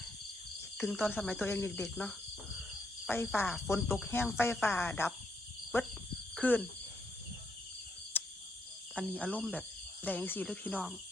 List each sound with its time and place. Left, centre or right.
0.8 s speech: centre
5.7 s cricket: centre
8.1 s cricket: centre
9.0 s speech: centre